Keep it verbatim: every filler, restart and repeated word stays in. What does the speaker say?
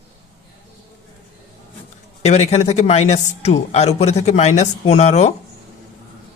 এবার এখানে থাকে মাইনাস টু আর উপরে থাকে মাইনাস পনেরো।